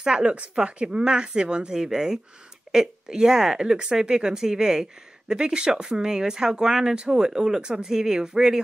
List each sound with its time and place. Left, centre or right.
0.0 s speech: centre